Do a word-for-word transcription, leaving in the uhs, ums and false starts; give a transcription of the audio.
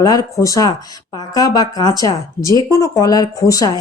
কলার খোসা, পাকা বা কাঁচা যে কোনো কলার খোসা।